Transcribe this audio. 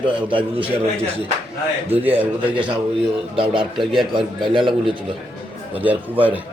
আমি দাউড় আটটা গিয়ে বাইলা বলি তোলা ওদের কুবাইরে।